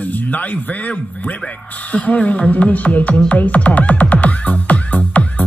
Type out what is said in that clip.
Live Remix. Preparing and initiating bass test.